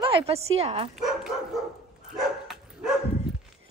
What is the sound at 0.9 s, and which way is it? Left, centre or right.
Dog, centre.